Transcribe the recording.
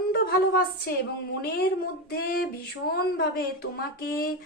ভালোবাসছে এবং মনের মধ্যে ভীষণভাবে তোমাকে।